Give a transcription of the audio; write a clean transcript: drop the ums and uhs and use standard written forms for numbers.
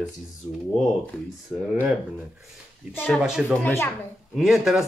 Jest i złoty, i srebrny. I trzeba się domyślić. Nie, teraz.